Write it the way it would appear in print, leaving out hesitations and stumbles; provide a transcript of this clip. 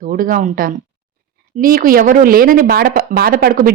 తోడుగా ఉంటాను. నీకు ఎవరూ లేనని బాధపడకు.